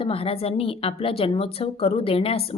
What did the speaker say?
महाराजांनी आपला जन्मोत्सव करू देण्यास.